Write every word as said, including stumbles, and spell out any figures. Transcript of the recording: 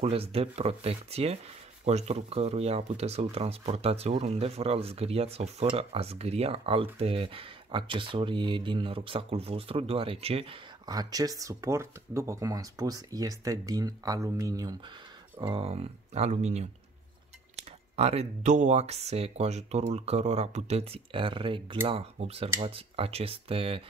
De protecție, cu ajutorul căruia puteți să-l transportați oriunde, fără a-l zgâria sau fără a zgâria alte accesorii din rucsacul vostru, deoarece acest suport, după cum am spus, este din aluminium. Uh, aluminiu. Are două axe cu ajutorul cărora puteți regla, observați, aceste